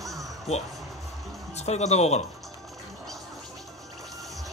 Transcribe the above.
うわ、使い方がわからん。